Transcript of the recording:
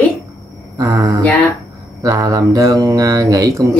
À, Dạ. Là làm đơn nghỉ công.